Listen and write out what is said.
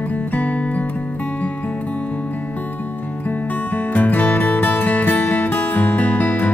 (no speech)